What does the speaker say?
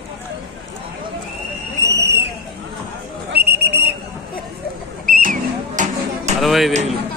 60,000.